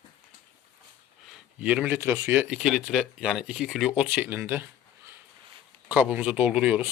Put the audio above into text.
20 litre suya 2 litre, yani 2 kilo ot şeklinde kabımıza dolduruyoruz.